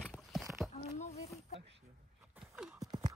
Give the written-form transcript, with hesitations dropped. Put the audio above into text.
Ale no.